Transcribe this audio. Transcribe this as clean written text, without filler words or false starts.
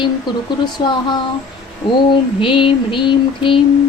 कुरु कुरु स्वाहा। ॐ ह्रीं ह्रीं क्लीं।